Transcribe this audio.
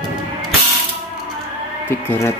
300.